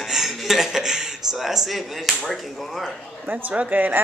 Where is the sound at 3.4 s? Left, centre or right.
Right.